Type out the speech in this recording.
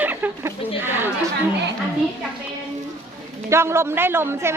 อันนี้จะเป็น จองลมได้ลมใช่ไหม